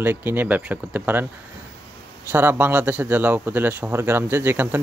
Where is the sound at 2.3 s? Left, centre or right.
Right.